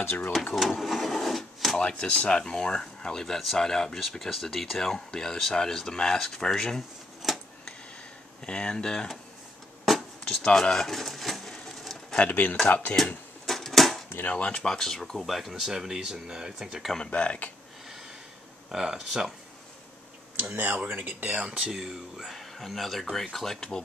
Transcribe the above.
Are really cool. I like this side more. I leave that side out just because of the detail. The other side is the masked version. And just thought I had to be in the top 10. You know, lunchboxes were cool back in the 70s, and I think they're coming back. And now we're going to get down to another great collectible.